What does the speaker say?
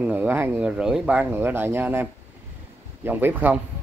Ngựa, hai ngựa rưỡi, ba ngựa này nha anh em. Dòng VIP không.